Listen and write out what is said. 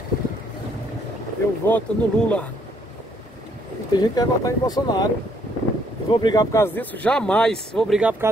Eu voto no Lula. E tem gente que quer votar em Bolsonaro. Eu vou brigar por causa disso? Jamais vou brigar por causa.